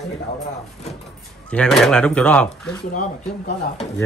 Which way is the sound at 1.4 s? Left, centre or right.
Centre.